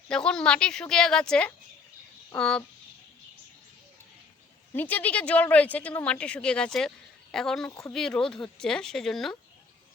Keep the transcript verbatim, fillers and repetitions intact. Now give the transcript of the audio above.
দেখুন মাটি শুকিয়ে গেছে, নিচের দিকে জল রয়েছে কিন্তু মাটি শুকিয়ে গেছে। এখন খুবই রোদ হচ্ছে সেজন্য।